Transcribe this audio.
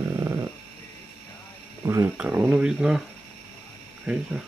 Уже корону видно. Видите?